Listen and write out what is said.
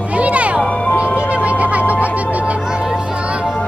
2だよ。2でもいいから、はい、そこちょっと行って。